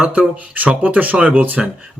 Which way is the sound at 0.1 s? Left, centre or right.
Right.